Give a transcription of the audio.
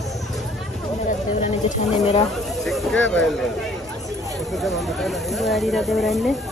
मेरा देउरानी जेठानी, मेरा बुहारी र देउरानीले।